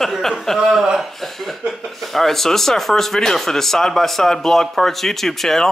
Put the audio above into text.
All right, so this is our first video for the Side by Side Blog Parts YouTube channel.